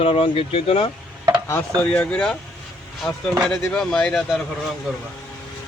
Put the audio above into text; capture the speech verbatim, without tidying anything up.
রং কিচ্ছু হইতো না। আস্তর ইয়া কইরা আস্তর মাইরা দিবা, মাইরা তারপর রং করবা।